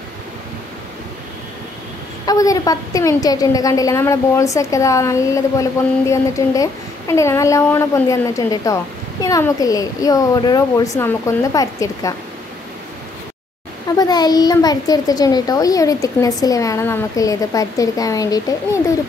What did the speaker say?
അപ്പോൾ ഇതൊരു 10 മിനിറ്റ് ആയിട്ടുണ്ട്. കണ്ടില്ലേ, നമ്മുടെ ബോൾസൊക്കെ ഇതാ നല്ലതുപോലെ പൊന്തി വന്നിട്ടുണ്ട്. കണ്ടില്ലേ, നല്ലോണം പൊന്തി വന്നിട്ടുണ്ട് കേട്ടോ. ഇനി നമുക്കില്ലേ ഈ ഓരോരോ ബോൾസ് നമുക്കൊന്ന് പരത്തിയെടുക്കാം. അപ്പോൾ ഇതെല്ലാം പരത്തിയെടുത്തിട്ടുണ്ട് കേട്ടോ. ഈ ഒരു തിക്നെസ്സിൽ വേണം നമുക്കില്ലേ ഇത് പരത്തിയെടുക്കാൻ വേണ്ടിയിട്ട്. ഇനി ഇതൊരു